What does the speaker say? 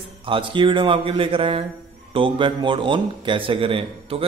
आज की वीडियो में आपके लिए लेकर आए हैं talk back mode on कैसे करें। तो।